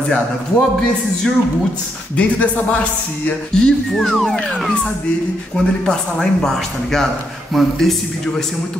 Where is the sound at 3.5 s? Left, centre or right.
Centre.